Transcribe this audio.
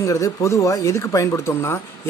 பொதுவாக எதுக்கு பயன்படுத்துவோம்னா,